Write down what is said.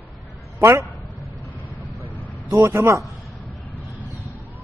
પણ ધોધમાં.